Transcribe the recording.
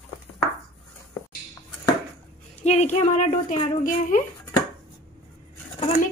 ये देखिए हमारा डो तैयार हो गया है। अब हमें